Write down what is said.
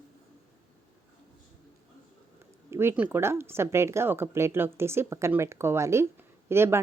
వీటిని కూడా సపరేట్గా ఒక ప్లేట్లోకి తీసి పక్కన పెట్టుకోవాలి. ఇదే.